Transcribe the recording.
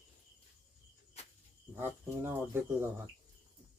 ভাত তুমি না অর্ধেক করে দাও ভাত।